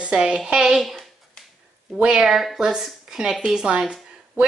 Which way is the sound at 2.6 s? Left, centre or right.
Centre.